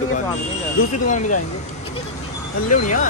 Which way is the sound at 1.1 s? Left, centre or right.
Left.